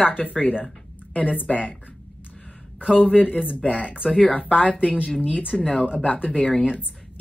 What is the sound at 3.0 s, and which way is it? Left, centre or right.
Speech, left.